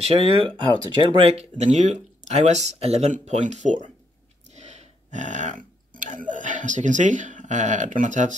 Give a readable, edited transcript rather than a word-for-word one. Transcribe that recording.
Show you how to jailbreak the new iOS 11.4. And as you can see, I do not have